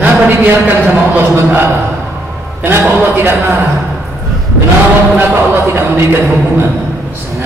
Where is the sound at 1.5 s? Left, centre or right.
Right.